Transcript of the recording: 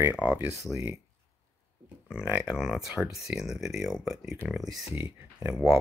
Obviously, I mean, I don't know, it's hard to see in the video, but you can really see, and it wobbles.